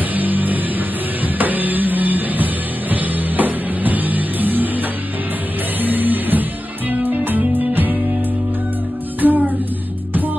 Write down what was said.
Stars.